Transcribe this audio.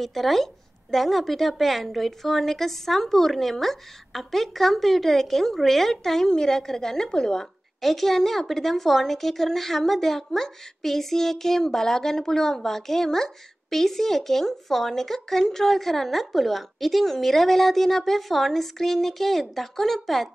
විතරයි. දැන් අපිට අපේ Android phone එක සම්පූර්ණයෙන්ම අපේ කම්පියුටර් එකෙන් real time mirror කරගන්න පුළුවන්. ඒ කියන්නේ අපිට දැන් ෆෝන් එකේ කරන හැම දෙයක්ම PC එකෙන් බලා ගන්න පුළුවන් වගේම PC එකෙන් ෆෝන් එක කන්ට්‍රෝල් කරන්නත් පුළුවන්. ඉතින් මිරර් වෙලා තියෙන අපේ ෆෝන් ස්ක්‍රීන් එකේ දකුණු පැත්තේ.